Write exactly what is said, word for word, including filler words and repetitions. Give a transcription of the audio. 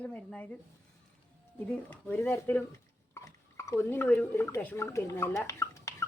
വരുന്ന ഇത് ഇത് ഒരു തരത്തിലും ഒന്നിനും ഒരു ഒരു വിഷമം വരുന്നതല്ല.